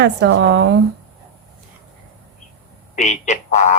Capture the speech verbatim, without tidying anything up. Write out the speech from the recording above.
สอง สี่เจ็ดสาม